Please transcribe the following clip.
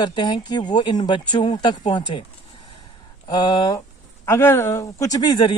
करते हैं कि वो इन बच्चों तक पहुंचे। अगर कुछ भी जरिए।